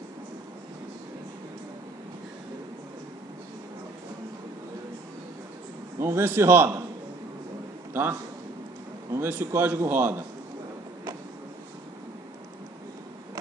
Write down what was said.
Vamos ver se roda, tá? Vamos ver se o código roda.